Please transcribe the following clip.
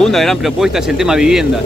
Segunda gran propuesta es el tema vivienda.